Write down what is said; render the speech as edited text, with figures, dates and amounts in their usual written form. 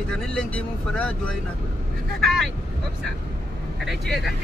Anillee deemuun fedhaa du'aa naa godha. Obsa. Kadhachuu eegalte.